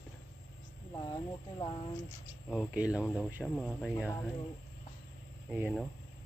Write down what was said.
Lang, okay lang. Okay lang daw siya mga kayahay. Ayan o.